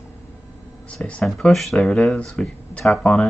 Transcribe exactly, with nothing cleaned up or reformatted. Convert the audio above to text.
Say send push, there it is. We tap on it.